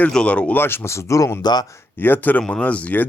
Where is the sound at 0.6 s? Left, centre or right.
Left.